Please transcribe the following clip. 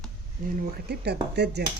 నేను ఒకటి పెద్ద చేస్తాను.